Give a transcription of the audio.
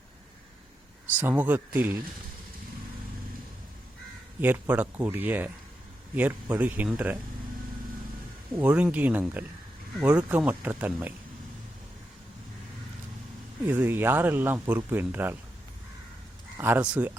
சமூகத்தில் ஏற்படுகின்ற ஒழுங்கீனங்கள், ஒழுக்கமற்ற தன்மை, இது யாரெல்லாம் பொறுப்பு என்றால் அரசு.